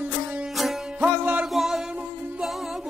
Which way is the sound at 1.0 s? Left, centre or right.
Right.